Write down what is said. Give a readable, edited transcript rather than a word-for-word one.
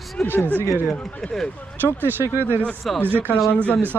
İşinizi görüyor. Evet. Çok teşekkür ederiz. Çok sağ ol, Bizi çok teşekkür karavanınıza ederim.